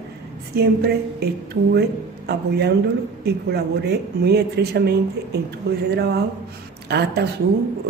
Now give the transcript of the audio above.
Siempre estuve apoyándolo y colaboré muy estrechamente en todo ese trabajo hasta su